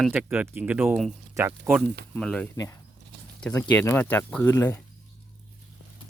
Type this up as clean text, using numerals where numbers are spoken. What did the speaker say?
มันจะเกิดกิ่งกระโดงจากก้นมันเลยเนี่ย จะสังเกตนะว่าจากพื้นเลย